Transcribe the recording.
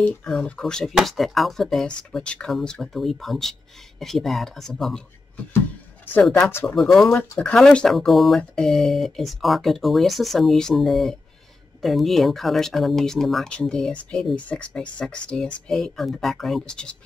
And of course I've used the Alphabest, which comes with the wee punch if you bed as a bumble. So that's what we're going with. The colours that we're going with is Orchid Oasis. I'm using their new in colours, and I'm using the matching DSP, the wee 6x6 DSP, and the background is just